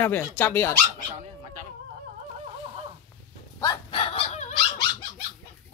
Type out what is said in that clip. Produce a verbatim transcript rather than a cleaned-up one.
វាចាប់វាអត់?